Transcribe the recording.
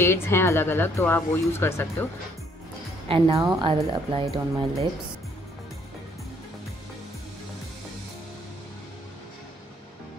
Shades हैं अलग अलग, तो आप वो यूज़ कर सकते हो। And now I will apply it on my lips.